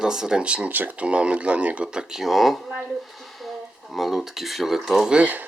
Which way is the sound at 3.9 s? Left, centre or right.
Centre.